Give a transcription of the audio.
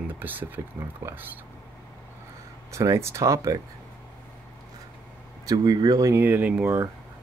In the Pacific Northwest. Tonight's topic, do we really need any more